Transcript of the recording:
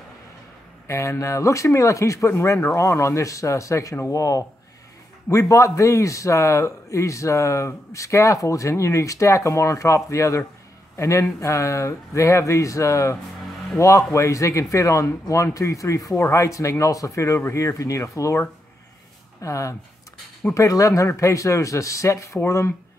And looks to me like he's putting render on this section of wall. We bought these scaffolds, and you know, you stack them one on top of the other, and then they have these walkways. They can fit on 1, 2, 3, 4 heights, and they can also fit over here if you need a floor. We paid 1,100 pesos a set for them.